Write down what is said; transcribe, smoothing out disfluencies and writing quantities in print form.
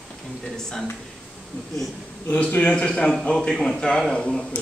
Qué interesante. Okay. Los estudiantes tienen algo que comentar, alguna pregunta.